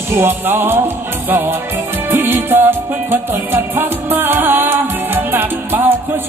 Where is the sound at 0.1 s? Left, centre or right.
Right.